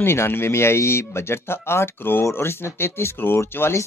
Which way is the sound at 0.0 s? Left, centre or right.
Left.